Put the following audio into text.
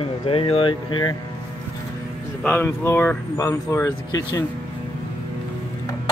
In the daylight here. This is the bottom floor. The bottom floor is the kitchen.